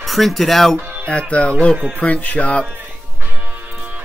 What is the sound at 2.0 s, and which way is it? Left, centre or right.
Music, left.